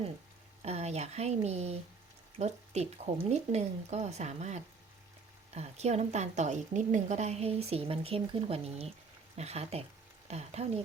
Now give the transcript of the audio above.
อยากให้มี รสติดขมนิดนึงก็สามารถ เคี่ยวน้ำตาลต่ออีกนิดนึงก็ได้ให้สีมันเข้มขึ้นกว่านี้นะคะ แต่ เท่านี้